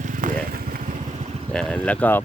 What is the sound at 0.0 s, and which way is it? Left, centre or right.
Vehicle, right.